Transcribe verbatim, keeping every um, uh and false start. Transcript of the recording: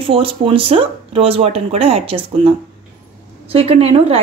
Four spoons rose వాటర్ని కూడా add చేసుకుందాం. సో ఇక్కడ నేను